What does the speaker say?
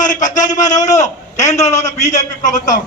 పెద్ద యజమాని ఎవడు? కేంద్రంలో ఉన్న బీజేపీ ప్రభుత్వం.